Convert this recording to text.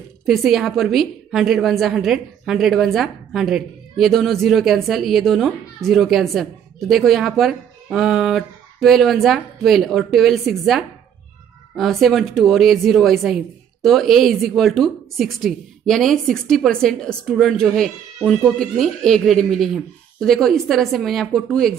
फिर से यहाँ पर भी 100 1 जा 100, 100 1 जा 100, ये दोनों जीरो कैंसिल, ये दोनों जीरो कैंसिल। तो देखो यहाँ पर 12 1 जा 12 और 12 6 जा 72 और ये जीरो ऐसा ही। तो A is equal to 60, यानी 60% स्टूडेंट जो है उनको कितनी ए ग्रेड मिली है। तो देखो इस तरह से मैंने आपको 2।